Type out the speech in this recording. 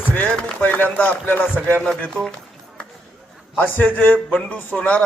श्रेय मी पहिल्यांदा आपल्याला सगळ्यांना देतो. असे जे बंडू सोनार.